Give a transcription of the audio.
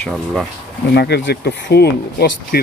ইনশাআল্লাহ। নাকের যে একটা ফুল অস্থির।